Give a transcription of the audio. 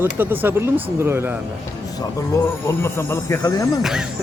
Balıkta da sabırlı mısındır öyle abi? Sabırlı olmasan balık yakalayamam.